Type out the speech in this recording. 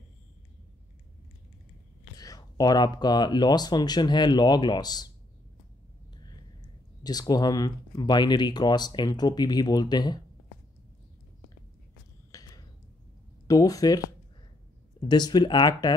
और आपका loss function है लॉग लॉस, जिसको हम binary cross entropy भी बोलते हैं, तो फिर this will act.